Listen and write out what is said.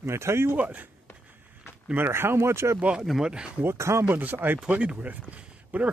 And I tell you what, no matter how much I bought, no matter what combos I played with, whatever